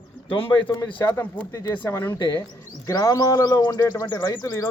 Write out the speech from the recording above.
99% పూర్తి చేసామని ఉంటే గ్రామాలలో ఉండేటువంటి రైతులు ఈరోజు.